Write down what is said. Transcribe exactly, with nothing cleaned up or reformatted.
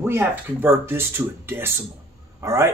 We have to convert this to a decimal, all right?